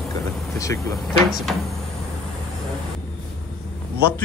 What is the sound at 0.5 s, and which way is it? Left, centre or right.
Vehicle, centre.